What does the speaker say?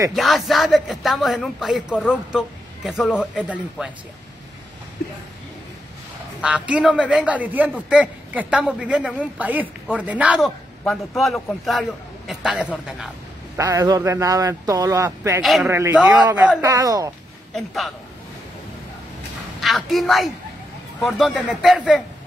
Ya sabe que estamos en un país corrupto, que solo es delincuencia. Aquí no me venga diciendo usted que estamos viviendo en un país ordenado cuando todo lo contrario está desordenado. Está desordenado en todos los aspectos, en religión, en todo. En todo. Aquí no hay por dónde meterse.